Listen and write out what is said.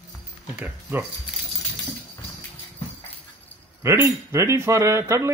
Okay, go. Ready? Ready for cuddling?